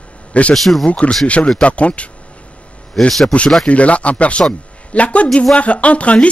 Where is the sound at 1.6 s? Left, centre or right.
Left.